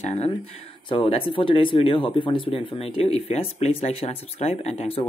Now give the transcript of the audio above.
Channel. So that's it for today's video. Hope you found this video informative. If yes, please like, share and subscribe, and thanks for watching.